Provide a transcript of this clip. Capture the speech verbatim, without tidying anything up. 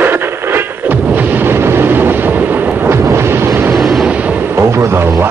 Over the